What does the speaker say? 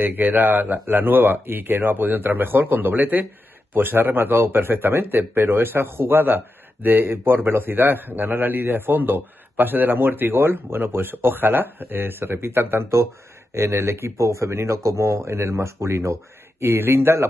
Que era la nueva y que no ha podido entrar mejor con doblete, pues ha rematado perfectamente, pero esa jugada de por velocidad, ganar la línea de fondo, pase de la muerte y gol, bueno, pues ojalá se repitan tanto en el equipo femenino como en el masculino. Y Linda, la